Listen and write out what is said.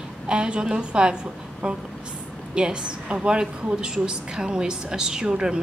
Air Jordan 5 Yes, a very cold shoes come with a shoulder.